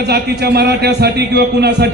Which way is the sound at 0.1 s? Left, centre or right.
Right.